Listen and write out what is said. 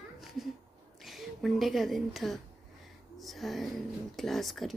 Monday का दिन था, क्लास करने।